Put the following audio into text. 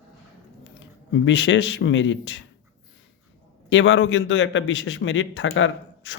বিশেষ মেরিট। এবারও কিন্তু একটা বিশেষ মেরিট থাকার।